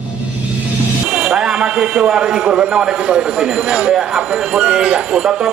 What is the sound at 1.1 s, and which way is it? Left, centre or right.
A man's voice, centre.